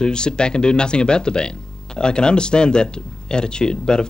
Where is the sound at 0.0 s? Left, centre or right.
Left.